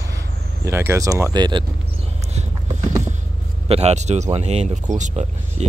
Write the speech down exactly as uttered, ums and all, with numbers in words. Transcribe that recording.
You know, it goes on like that. It a bit hard to do with one hand, of course, but yeah.